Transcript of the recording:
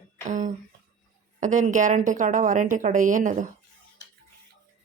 ಹಾಂ, ಅದೇನು guarantee ಕಾರ್ಡಾ, warranty ಕಾರ್ಡಾ, ಏನದು?